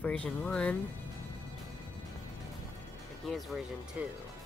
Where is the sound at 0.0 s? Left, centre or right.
Centre.